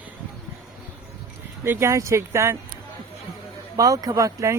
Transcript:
Ve gerçekten bal kabaklarını.